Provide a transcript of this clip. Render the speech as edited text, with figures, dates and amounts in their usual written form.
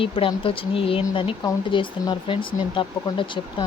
ఇప్పుడు ఎంత వచ్చినాయి ఏందని కౌంట్ చేస్తున్నారు ఫ్రెండ్స్. నేను తప్పకుండా చెప్తాను.